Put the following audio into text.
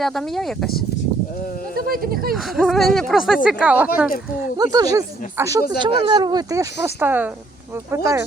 Рядом є якась? Ну давайте нехай вже Мені просто Добре, цікаво. Давайте Ну то ж, а що це, чого ви нервуєте? Я ж просто питаю.